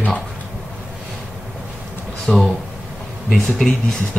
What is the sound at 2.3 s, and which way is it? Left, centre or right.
Speech, left.